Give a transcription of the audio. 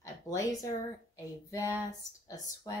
A blazer, a vest, a sweater.